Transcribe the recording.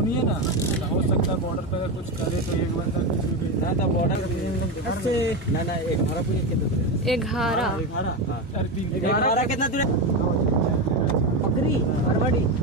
सुनिए ना, तो हो सकता है बॉर्डर पर कुछ करे तो एक बंदा कुछ भी ना तो बॉर्डर से ना ना 11 कितना दूर है? 11। 11 कितना दूर है? पकड़ी अरवाड़ी।